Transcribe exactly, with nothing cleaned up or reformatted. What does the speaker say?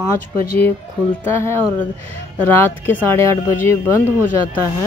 पाँच बजे खुलता है और रात के साढ़े आठ बजे बंद हो जाता है।